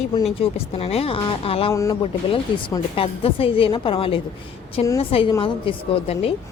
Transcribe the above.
ఇప్పుడు నేను చూపిస్తున్నానే అలా ఉన్న బొట్టు బిళ్ళలు తీసుకోండి. పెద్ద సైజు అయినా పర్వాలేదు, చిన్న సైజు మాత్రం తీసుకోవద్దండి.